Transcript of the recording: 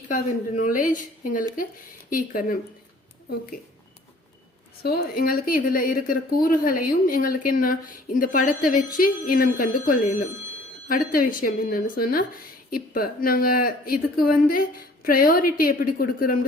ஈக்காதுன்ற knowledge எங்களுக்கு ஈக்கணும். Okay, so எங்களுக்கு இதில் இருக்கிற கூறுகளையும் எங்களுக்கு என்ன இந்த படத்தை வச்சு இனம் கண்டு கொள்ளலாம். அடுத்த விஷயம் என்னன்னு சொன்னால், இப்போ நாங்கள் இதுக்கு வந்து ப்ரையாரிட்டி எப்படி கொடுக்குறோம்னு.